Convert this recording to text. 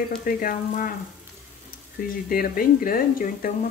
Para pegar uma frigideira bem grande ou então uma